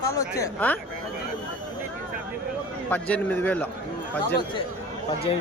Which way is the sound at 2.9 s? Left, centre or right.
Centre.